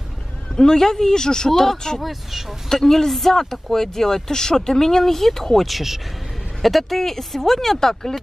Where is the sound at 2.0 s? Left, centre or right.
Centre.